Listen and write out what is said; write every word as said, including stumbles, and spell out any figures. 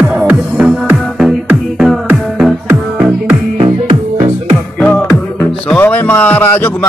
So okay mga radyo, gumagawa.